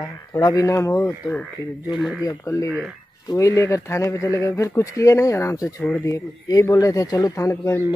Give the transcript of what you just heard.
थोड़ा भी नाम हो तो फिर जो मर्जी आप कर लीजिए। तो वही लेकर थाने पे चले गए, फिर कुछ किए नहीं, आराम से छोड़ दिए। यही बोल रहे थे चलो थाने पे।